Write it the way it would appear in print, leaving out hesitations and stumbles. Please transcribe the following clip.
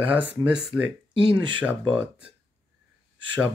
هست مثل این شبات.